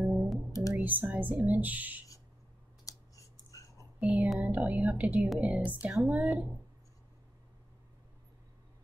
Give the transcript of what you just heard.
Resize image. And all you have to do is download.